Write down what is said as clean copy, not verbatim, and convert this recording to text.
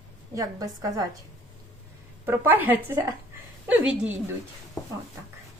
Як би сказати, пропаряться, ну, відійдуть. Отак.